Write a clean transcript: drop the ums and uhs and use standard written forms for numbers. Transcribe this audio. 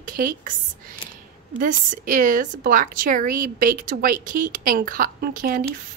Cakes. This is black cherry, baked white cake, and cotton candy.